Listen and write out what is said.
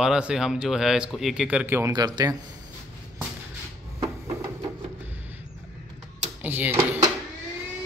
दोबारा से हम जो है इसको एक एक करके ऑन करते हैं। ये जी।